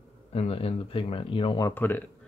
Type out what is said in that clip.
In the pigment. You don't want to put it.